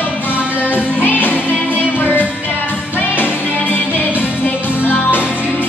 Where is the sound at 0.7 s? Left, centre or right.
Left.